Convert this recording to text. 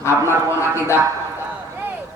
আপনার কোন আকীদা?